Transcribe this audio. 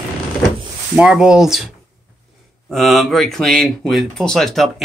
Marbled, very clean with full-size tub.